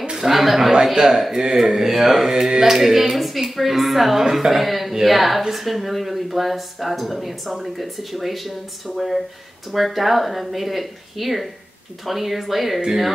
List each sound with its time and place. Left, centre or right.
0.1 s a woman's voice: centre